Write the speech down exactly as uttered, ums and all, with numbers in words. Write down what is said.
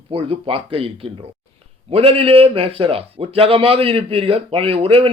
இப்பொழுது பார்க்க இருக்கின்றோம். முதலிலே மேஷராசி. உற்சாகமாக இருப்பீர்கள். பழைய உறவினர்.